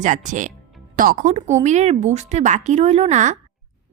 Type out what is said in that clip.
যাচ্ছে। তখন কুমিরের বুঝতে বাকি রইল না।